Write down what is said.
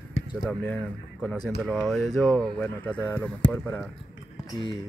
Yo también, conociéndolo a ellos, bueno, trato de dar lo mejor para y